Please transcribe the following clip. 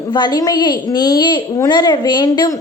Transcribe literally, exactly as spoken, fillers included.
வலிமையை நீயே உணர வேண்டும்.